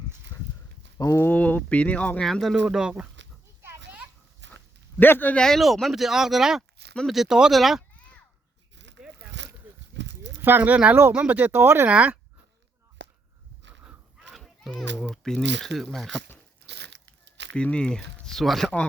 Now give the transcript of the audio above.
โอ้ ปี๋นี้ออกงามตะลูกดอก เด็ดไหนลูก มันบ่ใจ้ออกแต่ละ มันบ่ใจ้โตแต่ละ ฟังเด้อนะลูก มันบ่ใจ้โตเด้อนะ โอ้ ปี๋นี้คือมากครับ ปี๋นี้สวนออ